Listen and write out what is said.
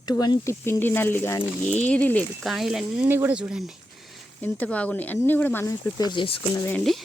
ఎటువంటి పిండి నల్లి కానీ ఏది లేదు. కాయలన్నీ కూడా చూడండి ఎంత బాగున్నాయి. అన్నీ కూడా మనమే ప్రిపేర్ చేసుకున్నవే అండి.